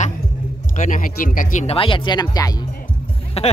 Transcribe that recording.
เพิ่นน่ะให้กินก็กิน แต่ว่าอย่าเสียน้ำใจ